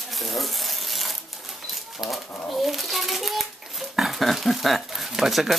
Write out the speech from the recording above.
Uh-oh. It's gonna be. What's it gonna